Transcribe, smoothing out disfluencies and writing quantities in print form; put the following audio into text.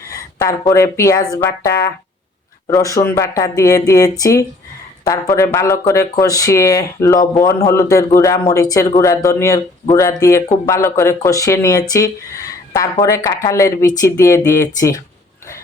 তারপরে পেঁয়াজ বাটা, রসুন বাটা দিয়ে দিয়েছি। তারপরে ভালো করে কষিয়ে লবণ, হলুদের গুঁড়া, মরিচের গুঁড়া, ধনিয়ার গুঁড়া দিয়ে খুব ভালো করে কষিয়ে নিয়েছি। তারপরে কাঁঠালের বিচি দিয়ে দিয়েছি।